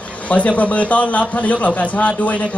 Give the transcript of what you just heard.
ขอเสียงปรบมือต้อนรับท่านนายกเหล่ากาชาดด้วยนะครับ